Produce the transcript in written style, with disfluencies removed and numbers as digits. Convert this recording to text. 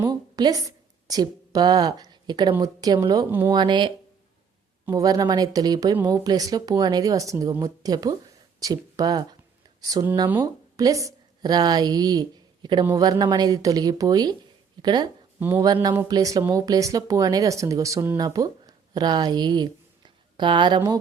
Plus చిప్ప. ఇక్కడ ముత్యంలో ము అనే మువర్ణం అనేది తొలగిపోయి మూ ప్లేస్లో పు అనేది వస్తుంది. ముత్యపు చిప్ప. సున్నము ప్లస్ రాయి. ఇక్కడ మువర్ణం అనేది తొలగిపోయి ఇక్కడ మువర్ణము ప్లేస్లో మూ ప్లేస్లో పు అనేది వస్తుంది. సున్నపు రాయి. కారము.